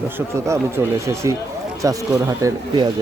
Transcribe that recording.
দর্শক শ্রোতা, আমি চলে এসেছি চাঁচকৈড় হাটের পেঁয়াজের।